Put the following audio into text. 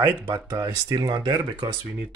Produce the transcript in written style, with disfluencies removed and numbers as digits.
Right, but it's still not there because we need